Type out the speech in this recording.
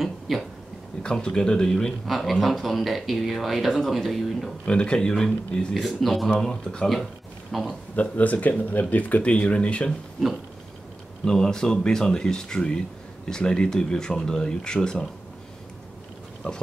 Yeah. It comes together, the urine? It comes from that area. It doesn't come with the urine though. When the cat urine, is it normal, the color? Yeah, normal. Does the cat have difficulty urination? No. No, so based on the history, it's likely to be from the uterus. Of